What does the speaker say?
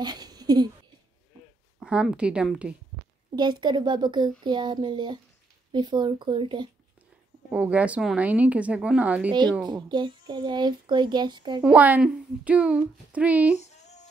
Humpty Dumpty. Guess करो बाबा को क्या मिले बिफोर खोलते। वो गैस होना ही नहीं किसी को, नाल ही ते वो। गेस करो, इफ कोई गेस कर। 1 2 3।